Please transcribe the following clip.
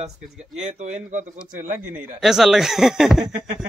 ये तो इनको तो कुछ लग ही नहीं रहा। ऐसा लग।